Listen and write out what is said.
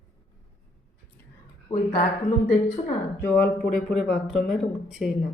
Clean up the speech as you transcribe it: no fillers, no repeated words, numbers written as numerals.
ওই দাগগুলো দেখছো না, জল পড়ে পড়ে বাথরুমের উঠছেই না।